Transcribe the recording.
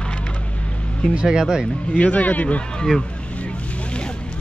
किनिसकेका त होइन। यो चाहिँ कति भयो यो?